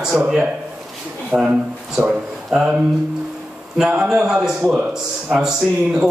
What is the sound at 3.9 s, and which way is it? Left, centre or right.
Speech, centre.